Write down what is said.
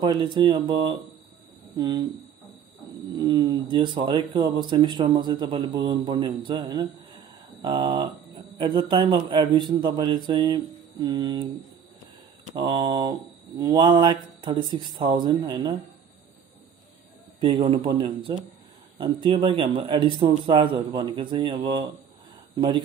तपाईँले चाहिँ अब यस हरेक अब सेमिस्टरमा चाहिँ तपाईँले बुझाउनु पर्ने हुन्छ, होइन। At the time of admission तपाईँले चाहिँ 1,36,000, होइन, पे गर्नुपर्ने हुन्छ। अनि त्यो बाहेक हाम्रो एडिसनल चार्जहरू भनेको चाहिँ अब मेडिकल।